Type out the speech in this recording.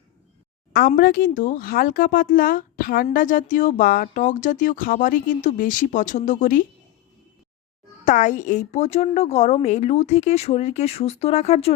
আমরা কিন্তু হালকা পাতলা ঠান্ডা জাতীয় বা টক জাতীয় খাবারই কিন্তু বেশি পছন্দ করি। তাই এই প্রচণ্ড গরমে লু থেকে শরীরকে সুস্থ রাখার জন্য।